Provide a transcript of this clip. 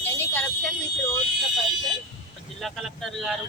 Any corruption, we should vote the person. జిల్లా collector గారు.